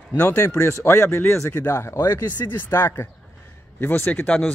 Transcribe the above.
Não tem preço. Olha a beleza que dá, olha que se destaca. E você que está nos